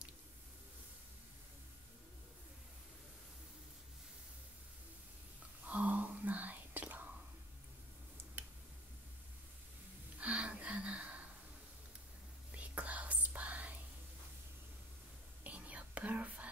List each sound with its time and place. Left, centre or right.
5.7 s whispering: right
10.1 s gasp: right
12.5 s whispering: right
15.4 s whispering: right